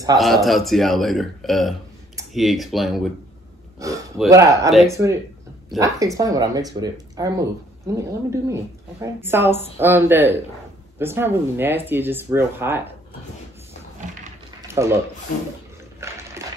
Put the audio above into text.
I'll talk to y'all later. He explained what I mixed with it. I can explain what I mixed with it. All right, move. Let me do me. Okay. Sauce that it's not really nasty. It's just real hot. Hold up.